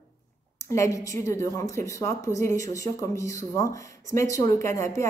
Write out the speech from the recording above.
L'habitude de rentrer le soir, de poser les chaussures, comme je dis souvent, se mettre sur le canapé.